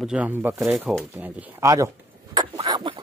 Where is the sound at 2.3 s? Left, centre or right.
Centre.